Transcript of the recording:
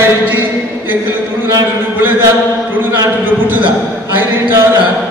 ಇಜ್ಜಿ ಎಂಕಲು ತುಳುನಾಡು ಬುಳೆದ ತುಳುನಾಡು ಪುಟ್ಟದ ಐನೀಟವರ.